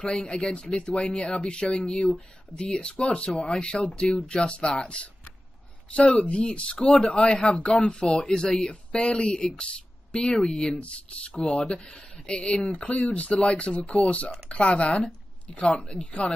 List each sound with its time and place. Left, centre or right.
0.0 s speech: centre